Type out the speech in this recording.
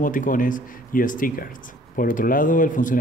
Emoticones y stickers. Por otro lado, el funcionamiento